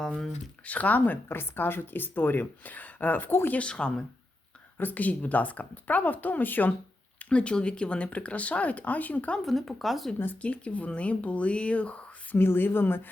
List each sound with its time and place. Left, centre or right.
0.6 s speech: left
3.5 s speech: left
4.8 s speech: left
7.2 s speech: left
9.4 s speech: centre
10.4 s speech: left
12.4 s a woman's voice: left